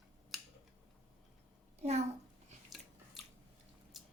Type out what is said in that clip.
No.